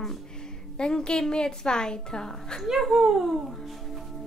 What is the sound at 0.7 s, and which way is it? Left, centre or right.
A woman's voice, centre.